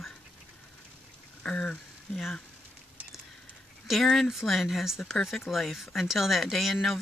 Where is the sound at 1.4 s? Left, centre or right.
Centre.